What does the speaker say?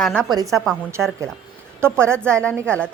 नाना परीचा पाहुणचार केला. तो परत जायला निघाला.